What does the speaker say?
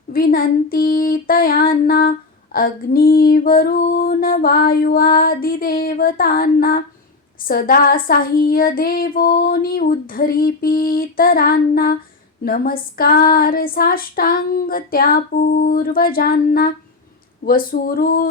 विनंती तयांना. अग्नी वरुण वायू आदि देवतांना सदा साह्य देवोनी उद्धरी पितरांना. नमस्कार साष्टांग त्या पूर्वजांना. वसुरु.